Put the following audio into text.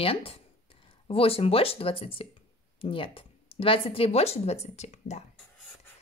Нет. 8 больше 20? Нет. 23 больше 20? Да.